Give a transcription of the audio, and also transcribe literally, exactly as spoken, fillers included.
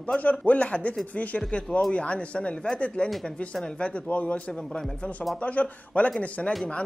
واللي حدثت فيه شركة هواوي عن السنة اللي فاتت، لأن كان في السنة اللي فاتت هواوي واي سبعة Prime ألفين وسبعتاشر، ولكن السنة دي معانا.